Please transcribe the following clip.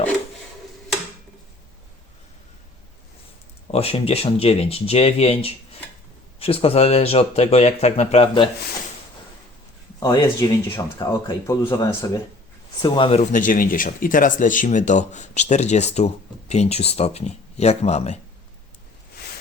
89,9. Wszystko zależy od tego, jak tak naprawdę. O, jest 90. Ok, poluzowałem sobie. Z tyłu mamy równe 90. I teraz lecimy do 45 stopni. Jak mamy.